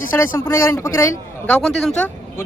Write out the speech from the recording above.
सगळ्या संपूर्ण गॅरंटी पक्की राहील. गाव कोणते तुमचं?